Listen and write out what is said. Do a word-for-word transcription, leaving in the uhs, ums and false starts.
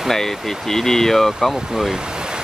Này thì chỉ đi có một người.